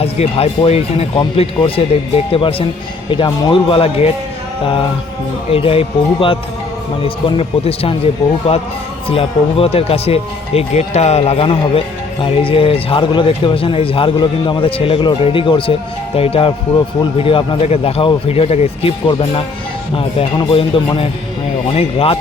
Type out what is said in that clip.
আজকে ভাইপো এখানে কমপ্লিট করছে, দেখতে পারছেন এটা ময়ূরবালা গেট। তা এটা এই প্রভুপাদ মানে ইসকনের প্রতিষ্ঠান যে প্রভুপাদ, শ্রীল প্রভুপাদের কাছে এই গেটটা লাগানো হবে। আর এই যে ঝাড়গুলো দেখতে পাচ্ছেন, এই ঝাড়গুলো কিন্তু আমাদের ছেলেগুলো রেডি করছে। তো এটা পুরো ফুল ভিডিও আপনাদেরকে দেখাবো, ভিডিওটাকে স্কিপ করবেন না। তো এখনও পর্যন্ত মানে অনেক রাত।